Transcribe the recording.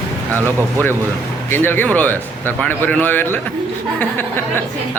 આ લોકો પૂરી બધું. કિંજલ કેમ રોવે? તાર પાણીપુરી ન આવે એટલે?